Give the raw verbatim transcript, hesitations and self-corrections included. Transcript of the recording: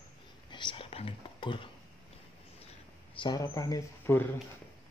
Sarapane bubur. Sarapane bubur.